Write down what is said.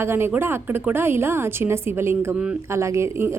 అలానే కూడా అక్కడ కూడా ఇలా చిన్న శివలింగం, అలాగే.